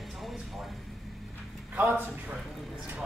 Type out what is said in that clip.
It's always hard to concentrate. It's